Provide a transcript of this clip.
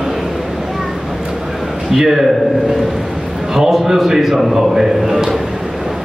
ये हौसले से ही संभव है।